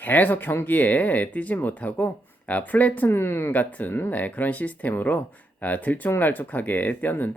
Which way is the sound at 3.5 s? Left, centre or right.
Left.